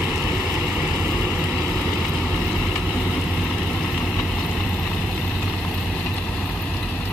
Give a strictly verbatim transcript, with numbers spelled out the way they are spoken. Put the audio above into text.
(no speech)